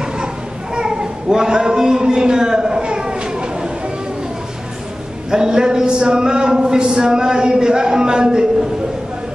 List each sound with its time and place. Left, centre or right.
0.7 s a child's voice: centre
5.3 s speech: centre